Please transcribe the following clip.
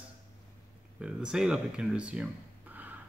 With the sail up, we can resume.